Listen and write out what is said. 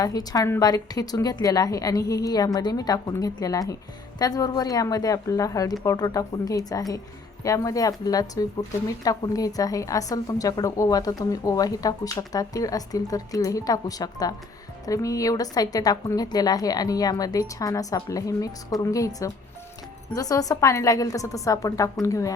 हे छान बारीक ठेचून घेतलेलं आहे आणि हेही यामध्ये मी टाकून घेतलेलं आहे. त्याचबरोबर यामध्ये आपल्याला हळदी पावडर टाकून घ्यायचं आहे. यामध्ये आपल्याला चवीपुरतं मीठ टाकून घ्यायचं आहे. असेल तुमच्याकडं ओवा तर तुम्ही ओवाही टाकू शकता, तीळ असतील तर तीळही टाकू शकता. तर मी एवढंच साहित्य टाकून घेतलेलं आहे आणि यामध्ये छान असं आपलं हे मिक्स करून घ्यायचं. जसं जसं पाणी लागेल तसं तसं आपण टाकून घेऊया.